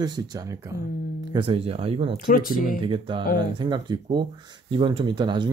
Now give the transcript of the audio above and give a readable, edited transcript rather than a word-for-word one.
수 있지 않을까. 그래서 이제 아, 이건 어떻게 그렇지. 그리면 되겠다라는 생각도 있고 이건 좀 이따 나중에.